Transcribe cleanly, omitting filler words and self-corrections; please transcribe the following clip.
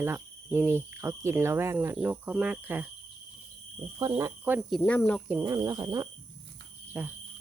แล้วนี่นี่เขากินแล้วแว่งแล้วนกเขามากค่ะ คนนะคนกินน้ำนกกินน้ำเนาะค่ะเนาะ ค่ะ